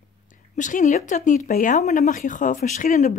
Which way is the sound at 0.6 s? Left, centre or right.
Left.